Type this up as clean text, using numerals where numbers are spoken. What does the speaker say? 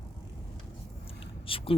19.